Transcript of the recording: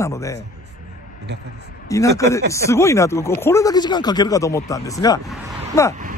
なので、田舎です。田舎ですごいなと、これだけ時間かけるかと思ったんですが、まあ。